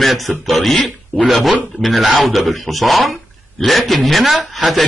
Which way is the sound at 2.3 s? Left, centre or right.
Centre.